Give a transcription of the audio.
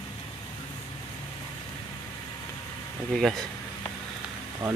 Oke guys.